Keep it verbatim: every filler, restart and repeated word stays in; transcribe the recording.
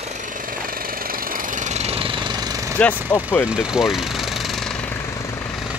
Just open the quarry.